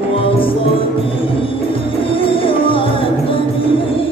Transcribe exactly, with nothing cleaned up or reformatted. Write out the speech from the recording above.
وصحبه.